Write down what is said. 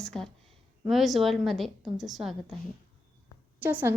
नमस्कार, म्यूज वर्ल्डमध्ये तुमचं स्वागत आहे. च्या.